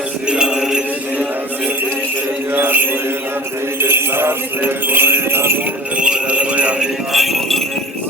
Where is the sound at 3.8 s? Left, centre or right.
Right.